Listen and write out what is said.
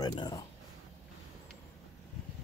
Right now.